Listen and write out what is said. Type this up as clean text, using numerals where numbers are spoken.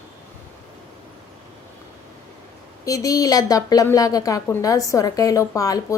ఇది ఇలా దప్పలంలాగా కాకుండా సొరకాయలో పాలు.